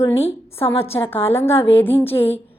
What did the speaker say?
సంవత్సర కాలంగా వేధించి.